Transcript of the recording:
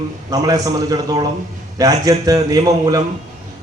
നമ്മളെ സംബന്ധിച്ചിടത്തോളം രാജ്യത്ത് നിയമമൂലം.